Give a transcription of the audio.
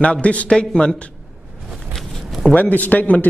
Now this statement, when this statement